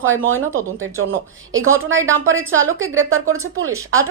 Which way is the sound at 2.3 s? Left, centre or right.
Right.